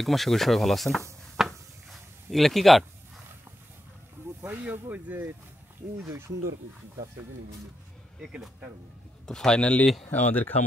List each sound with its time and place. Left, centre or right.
0.0 s speech: centre
1.3 s a sound: centre
4.4 s speech: right
8.2 s speech: centre
9.2 s speech: centre; by 10.5 s left